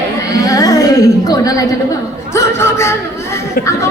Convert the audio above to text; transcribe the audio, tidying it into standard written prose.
เฮ้ย โกรธอะไรกันหรือเปล่า ชอบกัน เอา